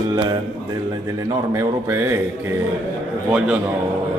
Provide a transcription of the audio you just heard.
Delle norme europee che vogliono